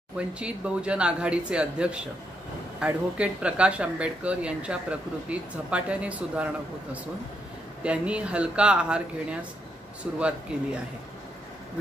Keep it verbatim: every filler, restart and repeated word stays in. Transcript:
वंचित बहुजन आघाडीचे अध्यक्ष ॲडव्होकेट प्रकाश आंबेडकर यांच्या प्रकृतीत झपाट्याने सुधारणा होत असून त्यांनी हलका आहार घेण्यास सुरुवात केली आहे.